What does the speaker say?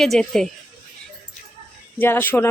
যেতে। যারা সোনা।